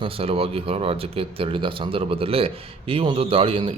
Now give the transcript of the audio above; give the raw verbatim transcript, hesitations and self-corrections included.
ಸಲುವಾಗಿ ಹೊರ ರಾಜ್ಯಕ್ಕೆ ತೆರಳಿದ ಸಂದರ್ಭದಲ್ಲೇ ಈ ಒಂದು ದಾಳಿಯನ್ನು.